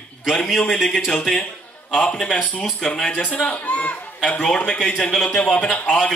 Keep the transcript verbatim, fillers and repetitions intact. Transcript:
गर्मियों में लेके चलते हैं। आपने महसूस करना है, जैसे ना अब्रॉड में कई जंगल होते हैं, वहां पे ना आग।